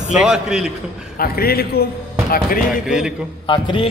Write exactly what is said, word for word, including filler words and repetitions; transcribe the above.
Só acrílico. Acrílico, acrílico, acrílico, acrílico.